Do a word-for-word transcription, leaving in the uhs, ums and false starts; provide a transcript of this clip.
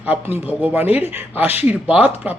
আপনি ভগবানের আশীর্বাদ প্রাপ্ত।